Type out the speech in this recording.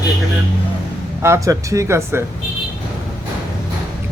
আচ্ছা, ঠিক আছে।